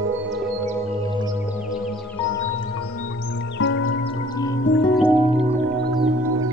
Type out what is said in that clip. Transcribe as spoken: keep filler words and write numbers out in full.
(no speech)